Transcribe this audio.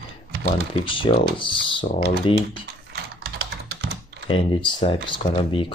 1 pixel solid, and its type is gonna be